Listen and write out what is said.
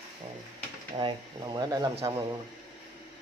Đây, lòng ếch đã làm xong rồi.